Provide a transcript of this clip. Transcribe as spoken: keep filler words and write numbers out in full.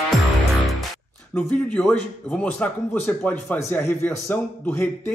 No vídeo de hoje eu vou mostrar como você pode fazer a reversão do retém.